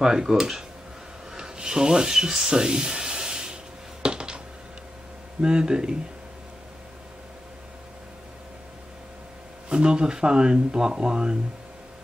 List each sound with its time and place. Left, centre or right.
0.0 s speech: centre
1.3 s rub: centre
4.0 s a sound: right
5.4 s speech: right
9.7 s speech: right